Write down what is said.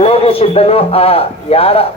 ಸಿದ್ಧನು ಆ ಯಾರ.